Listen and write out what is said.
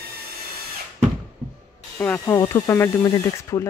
Après, on retrouve pas mal de modèles d'Expo là.